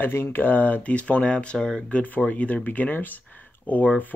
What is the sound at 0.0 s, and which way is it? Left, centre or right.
Speech, left.